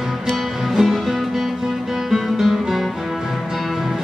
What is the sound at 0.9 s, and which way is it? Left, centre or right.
Music, centre.